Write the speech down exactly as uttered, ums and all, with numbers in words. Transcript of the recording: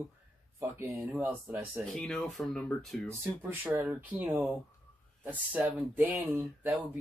Fucking, who else did I say? Keno from number two. Super Shredder, Keno. That's seven. Danny, that would be.